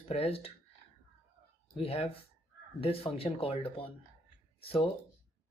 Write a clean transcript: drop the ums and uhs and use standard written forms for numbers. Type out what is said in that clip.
Pressed, we have this function called upon. So